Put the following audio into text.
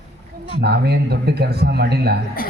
ನಾವೇನು ದೊಡ್ಡ ಕೆಲಸ ಮಾಡಿಲ್ಲ.